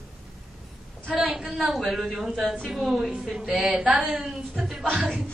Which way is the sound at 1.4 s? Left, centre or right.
Centre.